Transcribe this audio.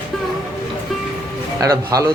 একটা ভালো।